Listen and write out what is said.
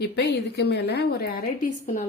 இப்போ இதுக்கு மேலே ஒரு அரை டீஸ்பூன்.